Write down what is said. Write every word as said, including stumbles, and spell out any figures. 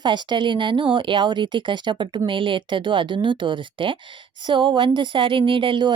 ಫಸ್ಟಲ್ಲಿ ನಾನು ಯಾವ ರೀತಿ ಕಷ್ಟಪಟ್ಟು ಮೇಲೆ ಎತ್ತೋದು ಅದನ್ನು ತೋರಿಸ್ದೆ. ಸೊ ಒಂದು ಸಾರಿ ನೀಡಲು.